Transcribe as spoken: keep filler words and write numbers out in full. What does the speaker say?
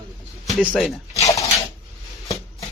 ഡിസൈന്.